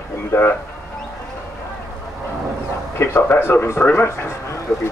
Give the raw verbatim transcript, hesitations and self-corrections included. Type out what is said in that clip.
And uh, keeps up that sort of improvement, he'll be.